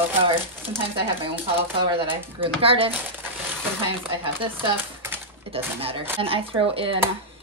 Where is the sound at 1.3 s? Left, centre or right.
Centre.